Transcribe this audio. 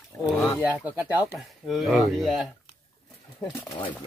Ôi da, con cá chốt. Ừ. Da. Rồi.